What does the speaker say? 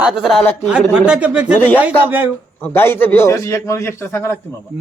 पाहतच राहावं लागते इकडे तिकडे. म्हणजे एक फटाक्यापेक्षा ते गाईचं काम भ्याव. गाईचं भेव. एक माणूस एक्स्ट्रा सांगा लागते बाबा.